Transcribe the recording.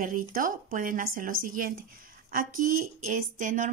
Perrito, pueden hacer lo siguiente. Aquí,